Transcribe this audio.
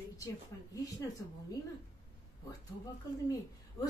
Ichyapman, hech narsa bo'lmaymi? Voy, tavba qildim.